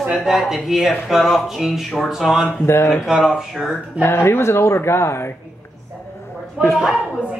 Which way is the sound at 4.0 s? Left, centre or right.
Left.